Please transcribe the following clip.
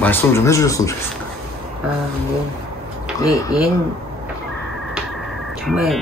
말씀 좀 해주셨으면 좋겠습니다. 아, 뭐, 얜 정말.